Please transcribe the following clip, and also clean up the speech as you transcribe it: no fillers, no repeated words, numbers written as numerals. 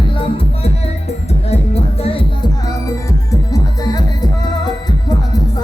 ลำไป ได้หัวใจละกำหัวใจชอบคิดว่า